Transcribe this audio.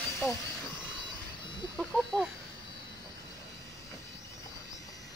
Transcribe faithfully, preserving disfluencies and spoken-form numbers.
Oh.